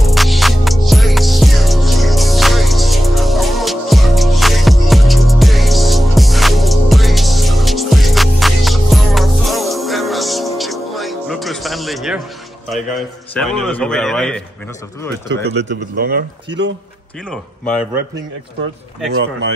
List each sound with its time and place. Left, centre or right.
0.0 s music: centre
13.3 s speech: centre
15.5 s speech: right
17.3 s speech: centre